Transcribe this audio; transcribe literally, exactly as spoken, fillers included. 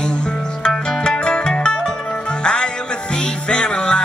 I am a thief and a liar.